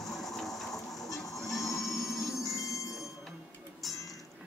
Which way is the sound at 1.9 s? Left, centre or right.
Left.